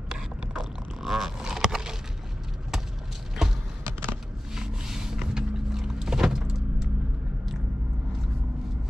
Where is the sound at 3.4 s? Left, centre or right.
Centre.